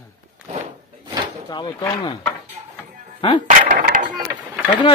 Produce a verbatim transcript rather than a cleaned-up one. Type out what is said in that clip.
चावल कम है। हैं?